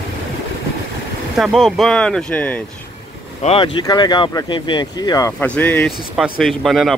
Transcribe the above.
Tá bombando, gente. Ó, dica legal pra quem vem aqui, ó, fazer esses passeios de banana.